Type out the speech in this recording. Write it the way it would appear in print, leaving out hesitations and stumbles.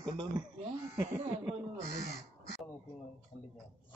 കൊണ്ടുവന്ന്.